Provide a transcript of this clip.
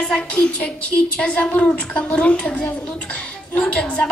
Za kicie, kicia za mruczka, mruczek za wnuczka, wnuczek za.